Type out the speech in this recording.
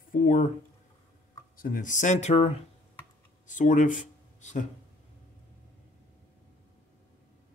4. It's in the center, sort of. So.